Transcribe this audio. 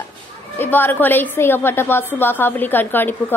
இவ்வாறு கொலை செய்யப்பட்ட பசு மகாபலி கண்காணிப்பு.